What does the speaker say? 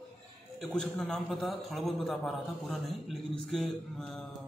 ये कुछ अपना नाम पता थोड़ा बहुत बता पा रहा था, पूरा नहीं, लेकिन इसके।